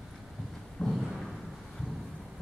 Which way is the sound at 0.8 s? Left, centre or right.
Centre.